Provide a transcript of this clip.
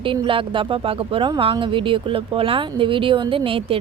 Routine vlog தான்ப்பா பார்க்க போகிறோம். வாங்க வீடியோக்குள்ளே போகலாம். இந்த வீடியோ வந்து நேற்று.